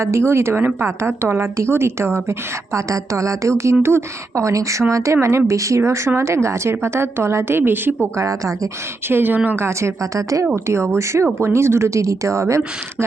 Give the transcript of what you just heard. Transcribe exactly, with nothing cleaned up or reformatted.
দিকেও দিতে হবে, মানে পাতার তলার দিকেও দিতে হবে। পাতার তলাতেও কিন্তু অনেক সময়তে, মানে বেশিরভাগ সময়তে গাছের পাতার তলাতেই বেশি পোকারা থাকে, সেই জন্য গাছের পাতাতে অতি অবশ্যই ওপর নিচ দুটোতেই দিতে হবে।